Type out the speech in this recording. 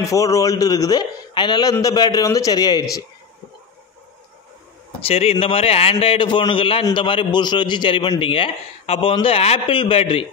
4 volt இருக்குது. அதனால் இந்த பேட்டரி வந்து சரியாயிடுச்சு. சரி, இந்த மாதிரி ஆண்ட்ராய்டு ஃபோனுக்கெல்லாம் இந்த மாதிரி பூஸ்டர் வச்சு சரி பண்ணிட்டீங்க. அப்போ வந்து ஆப்பிள் பேட்ரி.